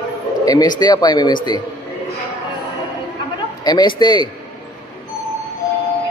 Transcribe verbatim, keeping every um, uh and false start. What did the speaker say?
M S T apa M M S T? Apa dok? M S T.